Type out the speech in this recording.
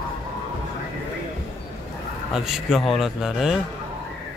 Обшивка holatlari.